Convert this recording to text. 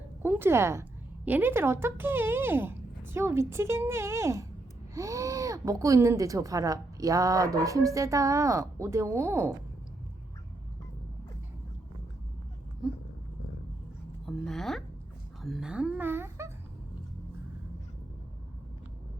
공주야, 얘네들 어떡해. 귀여워 미치겠네. 먹고 있는데 저 봐라. 야, 너 힘 세다. 5대5. 응? 엄마, 엄마, 엄마.